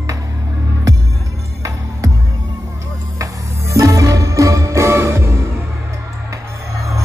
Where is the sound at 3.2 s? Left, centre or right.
Right.